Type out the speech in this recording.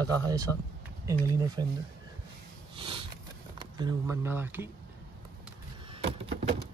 La caja esa en el inner fender. No tenemos más nada aquí.